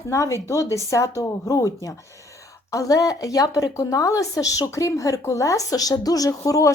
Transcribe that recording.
Навіть до 10 грудня. Але я переконалася, що крім Геркулесу, ще дуже хороша.